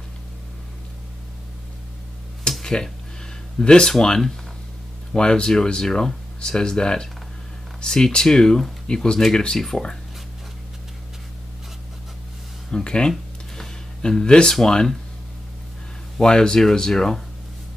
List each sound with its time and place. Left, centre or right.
2.6 s a sound: centre
3.6 s speech: left
5.1 s speech: centre
12.7 s speech: left
13.6 s a sound: centre
14.5 s speech: centre
16.2 s speech: centre